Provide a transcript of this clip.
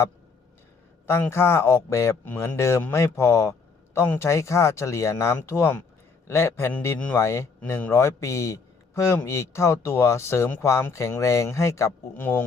บ ตั้งค่าออกแบบเหมือนเดิมไม่พอ ต้องใช้ค่าเฉลี่ยน้ำท่วมและแผ่นดินไหว 100 ปี เพิ่มอีกเท่าตัวเสริมความแข็งแรงให้กับอุโมงค์